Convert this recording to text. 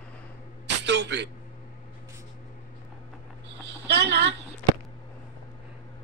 Stupid. Donna.